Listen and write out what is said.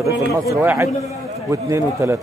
الريف المصري 1 و2 و3.